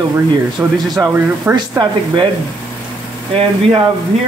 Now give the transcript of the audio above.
Over here. So this is our first static bed, and we have here.